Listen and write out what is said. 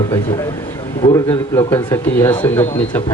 पाहिजे. गोरगरीब लोकांसाठी ह्या संघटनेचा.